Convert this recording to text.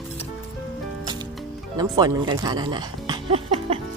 น้ำฝนเหมือนกันค่ะนั่นน่ะ